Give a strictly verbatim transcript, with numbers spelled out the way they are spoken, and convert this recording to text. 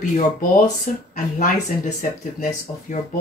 Be your boss and lies and deceptiveness of your boss.